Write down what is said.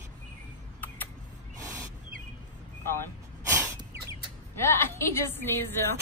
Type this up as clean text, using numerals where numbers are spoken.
Call him. Yeah, he just sneezed him.